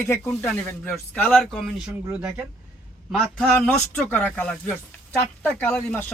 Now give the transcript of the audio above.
দেখে কোনটা নেবেন ভিউয়ার্স, কালার কম্বিনেশনগুলো দেখেন, মাথা নষ্ট করা কালার ভিউয়ার্স, চারটা কালারই।